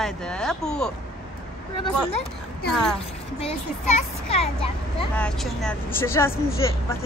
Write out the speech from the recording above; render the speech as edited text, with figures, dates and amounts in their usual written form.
Bu Bura basanda Hə. Belə səs çıxaracaqdı. Hə, köhnəldi. Jasmin.